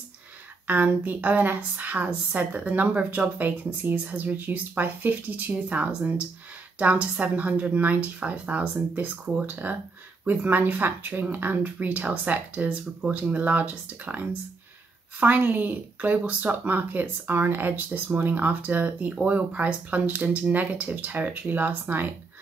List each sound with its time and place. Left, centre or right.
0.7 s speech: right